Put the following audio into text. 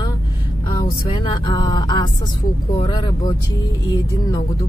Освен аз с фолклора работи и един много добър.